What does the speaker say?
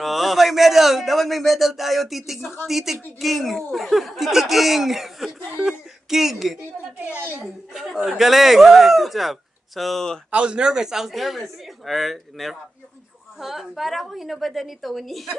Where's my medal? Dapat may medal tayo. Titig, Titig King. Titi King. King. Oh, galing, galing. Good job. So, I was nervous. I was nervous. Alright, never. Huh? Para akong hinubad ni Tony.